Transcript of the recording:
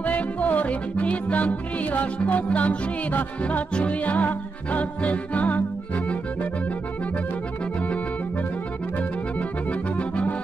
Gori, nisam kriva što sam živa, šta ću ja kad se zna.